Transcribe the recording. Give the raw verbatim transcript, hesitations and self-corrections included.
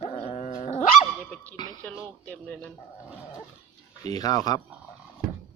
อย่าไปกินนะเชื้อโรคเต็มเลยนั่น สีข้าวครับ